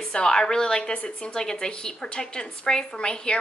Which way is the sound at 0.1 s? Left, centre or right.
Centre.